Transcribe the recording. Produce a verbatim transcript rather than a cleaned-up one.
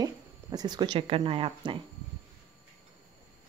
बस इसको चेक करना है आपने।